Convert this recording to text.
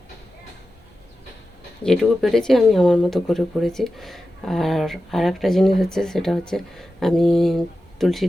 যেটুকু পেরেছি আমি আমার মতো করে করেছি। আর একটা জিনিস হচ্ছে, সেটা হচ্ছে আমি তুলসী।